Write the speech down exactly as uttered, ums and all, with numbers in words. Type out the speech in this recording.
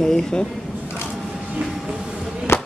Even.